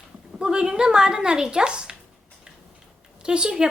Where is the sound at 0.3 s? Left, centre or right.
Centre.